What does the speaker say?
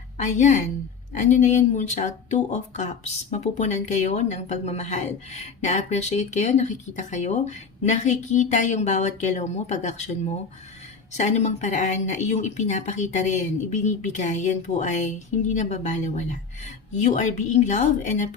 Ayan. Ano na yan, Moonchild? Two of Cups. Mapupunan kayo ng pagmamahal. Na-appreciate kayo, nakikita kayo, nakikita yung bawat galaw mo, pag-action mo, sa anumang paraan na iyong ipinapakita rin, ibinibigay, yan po ay hindi na babalewala. You are being loved and